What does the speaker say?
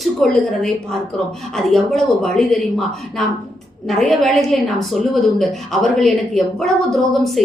ஏற்றுக்கொள்ளுகிறதை பார்க்கிறோம். அது எவ்வளவு வலி தெரியுமா? நாம் நிறைய வேளைகளை நாம் சொல்லுவது உண்டு, அவர்கள் எனக்கு எவ்வளவு துரோகம்.